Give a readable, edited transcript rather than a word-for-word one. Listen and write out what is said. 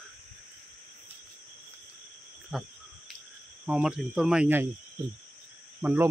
ครับ เฮามาเถิงต้นไม้ใหญ่ มันร่ม